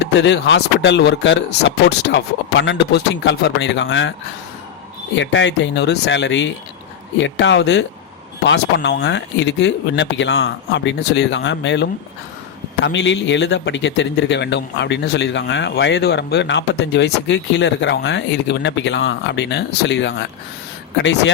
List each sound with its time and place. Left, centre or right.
0.0 s speech: left
5.1 s speech: left